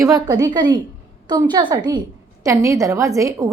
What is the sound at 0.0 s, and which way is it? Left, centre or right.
A woman's voice, centre.